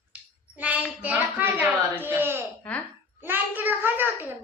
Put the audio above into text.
नाही, त्याला भाकरी ज्वारीच्या. हा. नाही, त्याला खायचं होते.